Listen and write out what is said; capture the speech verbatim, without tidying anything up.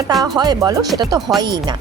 তা হয় বলো? সেটা তো হয়ই না।